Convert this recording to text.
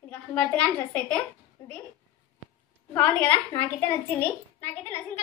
ఇదిగో భర్తగాని డ్రెస్ అయితే ఇది బాగుంది కదా, నాకైతే నచ్చింది. నాకైతే నచ్చింది.